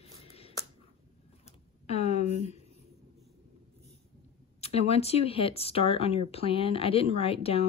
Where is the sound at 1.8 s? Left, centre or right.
Left.